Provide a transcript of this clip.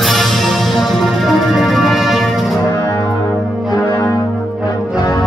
(no speech)